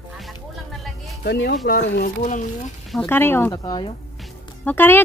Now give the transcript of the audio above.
Nagulang na lagi. Kani oh, klaro mga gulang niyo. O kari oh. Kayo. O kari.